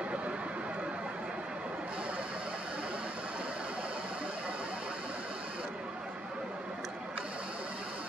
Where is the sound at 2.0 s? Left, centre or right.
Right.